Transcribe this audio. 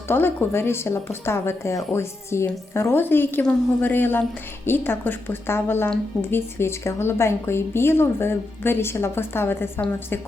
Столику вирішила поставити ось ці рози, які вам говорила, і також поставила дві свічки, голубеньку і білу. Вирішила поставити саме в цих